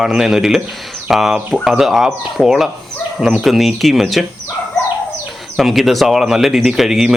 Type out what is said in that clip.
കാണുന്ന എന്നൊരിൽ അത് ആ പോള നമുക്ക് നീക്കിയും വെച്ച് നമുക്കിത് സവാള നല്ല രീതിയിൽ കഴുകിയും.